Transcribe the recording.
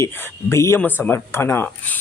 బియ్యము సమర్పణ.